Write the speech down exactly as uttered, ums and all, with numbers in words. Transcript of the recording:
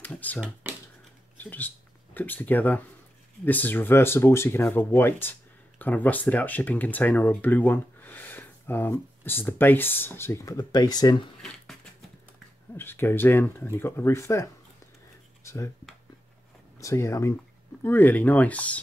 Let's, uh, so it just clips together. This is reversible, so you can have a white kind of rusted out shipping container or a blue one. Um, this is the base, so you can put the base in. It just goes in, and you've got the roof there. So, so yeah, I mean, really nice.